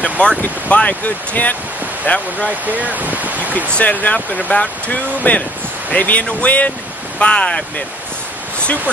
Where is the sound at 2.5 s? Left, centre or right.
Right.